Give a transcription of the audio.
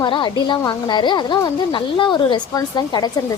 அடிலாம் வாங்கினாரு. அதெல்லாம் வந்து நல்ல ஒரு ரெஸ்பான்ஸ் தான் கிடச்சிருந்துச்சு.